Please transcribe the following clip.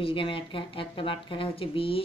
20 গ্রামের একটা বাটখারা হচ্ছে 20।